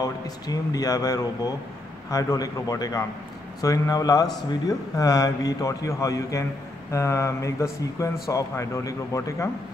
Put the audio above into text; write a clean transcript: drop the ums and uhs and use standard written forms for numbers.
STEAM DIYRobo hydraulic robotic arm. So in our last video, we taught you how you can make the sequence of hydraulic robotic arm.